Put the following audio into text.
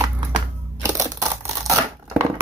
(no speech)